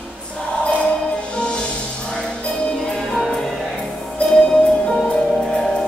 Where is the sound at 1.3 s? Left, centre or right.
Left.